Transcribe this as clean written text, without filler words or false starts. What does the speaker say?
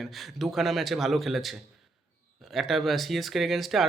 দুখানা ম্যাচে ভালো খেলেছে, একটা সিএসকের এগেনস্টে আর।